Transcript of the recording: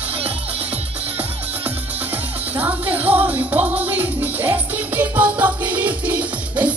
Там, де гори, полонини, де стрімкі потоки ріки, де